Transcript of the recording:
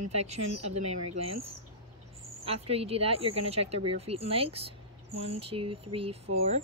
Infection of the mammary glands. After you do that, you're going to check the rear feet and legs. 1, 2, 3, 4.